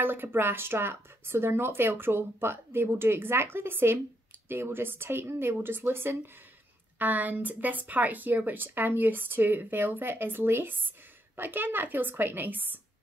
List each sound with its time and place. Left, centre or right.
0.0 s speech: right
7.0 s speech: right